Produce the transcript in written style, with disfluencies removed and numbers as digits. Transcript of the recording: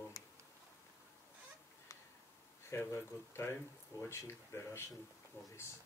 Have a good time watching the Russian movies.